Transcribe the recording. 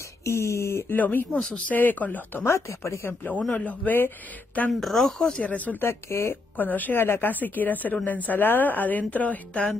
Y lo mismo sucede con los tomates, por ejemplo. Uno los ve tan rojos y resulta que cuando llega a la casa y quiere hacer una ensalada, adentro están